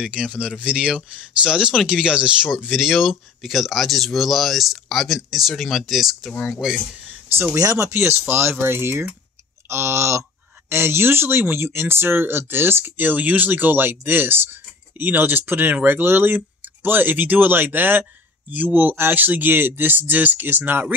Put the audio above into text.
Again for another video. So I just want to give you guys a short video because I just realized I've been inserting my disc the wrong way. So we have my PS5 right here. And usually when you insert a disc, it'll usually go like this. You know, just put it in regularly. But if you do it like that, you will actually get this disc is not